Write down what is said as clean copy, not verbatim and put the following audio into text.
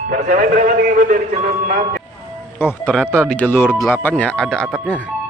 Oh, ternyata di jalur 8-nya ada atapnya.